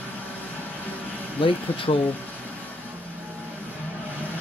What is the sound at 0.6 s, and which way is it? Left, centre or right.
Music, left.